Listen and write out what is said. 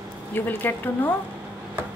You will get to know.